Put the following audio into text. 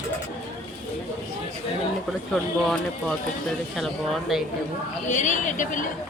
ఇవన్నీ కూడా చూడండి బాగున్నాయి. పాకెట్స్ అయితే చాలా బాగుంది ఐటమ్.